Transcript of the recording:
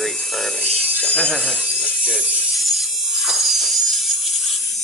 Great carving. That's good.